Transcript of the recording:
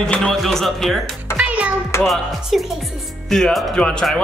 Do you know what goes up here? I know. What? Suitcases. Yep. Do you want to try one?